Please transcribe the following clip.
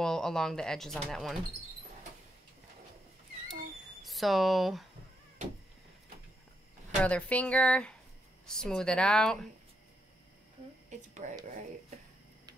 Along the edges on that one. So her other finger, smooth it out. It's bright, right?